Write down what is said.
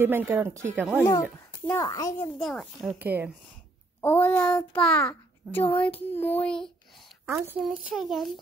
Men karon khi ka ngoi. No, I can do it. Okay. Olapa, joy moi. I'm gonna again.